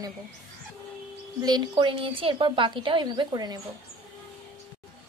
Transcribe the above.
নেব। ব্লেন্ড করে নিয়েছি, এরপর বাকিটাও এইভাবে করে নেব।